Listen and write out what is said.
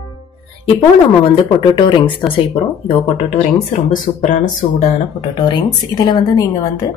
இப்போ நம்ம வந்து பொட்டேட்டோ ரிங்ஸ் தான் செய்ய போகிறோம். இதோ பொட்டேட்டோ ரிங்ஸ், ரொம்ப சூப்பரான சூடான பொட்டேட்டோ ரிங்ஸ். இதில் வந்து நீங்கள் வந்து